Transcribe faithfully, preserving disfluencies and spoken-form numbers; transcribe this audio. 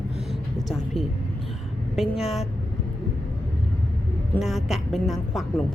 นี่จ้ะพี่ เป็นงา งาแกะเป็นนางขวักหลวง